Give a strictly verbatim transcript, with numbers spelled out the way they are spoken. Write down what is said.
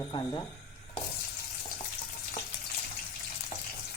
कांदा.